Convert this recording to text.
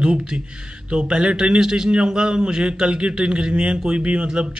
धूप थी। तो पहले ट्रेन स्टेशन जाऊंगा, मुझे कल की ट्रेन खरीदनी है, कोई भी मतलब।